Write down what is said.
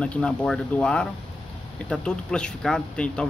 Aqui na borda do aro. Ele tá todo plastificado, tem